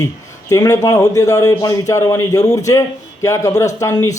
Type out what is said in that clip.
તેમણે પણ, હોદ્દેદારોએ પણ વિચારવાની જરૂર છે કે આ કબ્રસ્તાનની.